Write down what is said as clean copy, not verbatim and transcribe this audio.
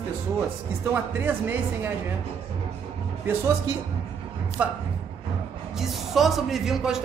Pessoas que estão há 3 meses sem ganhar dinheiro. Pessoas que só sobreviviam por causa de